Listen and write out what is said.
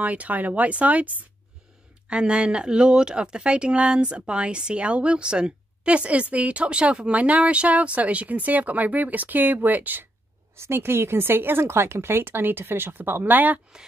By Tyler Whitesides. And then Lord of the Fading Lands by C.L. Wilson. This is the top shelf of my narrow shelf. So as you can see, I've got my Rubik's Cube, which sneakily you can see isn't quite complete. I need to finish off the bottom layer.